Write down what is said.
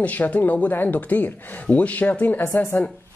الشياطين موجودة عنده كتير، والشياطين أساسا.